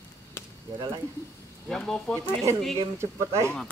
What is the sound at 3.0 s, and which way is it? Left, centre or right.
Speech, right.